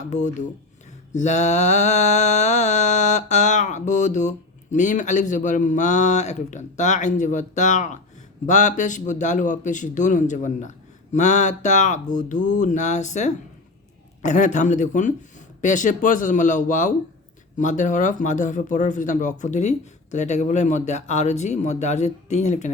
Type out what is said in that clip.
বুদু, লা আ'বুদু, মিম আলিফ জবর মা, এক টান, তা আইন জবর তা, বা পেশ বু, দাল ওয়া পেশ দুন, নুন জবর না, মা তা'বুদু না আছে। এখানে থামলে দেখুন পেশের পর জজমালা ওয়াও, মাদের হরফ, মাদের হরফের পরের হরফ যদি আমরা অক্ষ ধরি তাহলে এটাকে বলে মধ্যে আরজি, মধ্যে আরজি তিন আলিফ।